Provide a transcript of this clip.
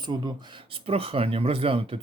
Суду з проханням розглянути.